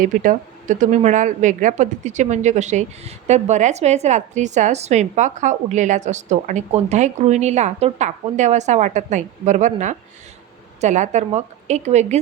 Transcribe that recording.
थालीपीठं. तर तुम्ही म्हणाल वेगळ्या पद्धतीचे म्हणजे कसे, तर बऱ्याच वेळेस रात्रीचा स्वयंपाक हा उरलेलाच असतो आणि कोणत्याही गृहिणीला तो टाकून द्यावासा वाटत नाही, बरोबर ना? चला तर मग एक वेगळीच.